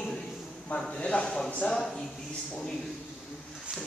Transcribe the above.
Mantenerla actualizada y disponible.